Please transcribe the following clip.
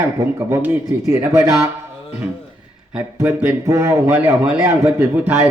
งผมกับบ่มีที่ชื่อนะเพิ่นดอก ให้เพิ่นเป็นผู้หัวเลี้ยวหัวแรงเพิ่นเป็นผู้ไทย